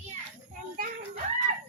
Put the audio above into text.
Dahan-dahan.